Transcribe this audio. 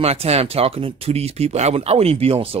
My time talking to these people. I wouldn't even be on social.